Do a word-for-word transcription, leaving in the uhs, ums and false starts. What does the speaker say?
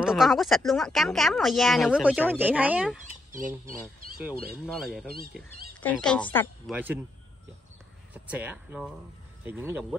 Tụi con không có xịt luôn á, cám cám ngoài da nè quý cô chú anh chị thấy á. Nhưng mà cái ưu điểm nó là vậy đó quý chị. Trên cây sạch, vệ sinh, sạch sẽ nó thì những cái dòng quýt.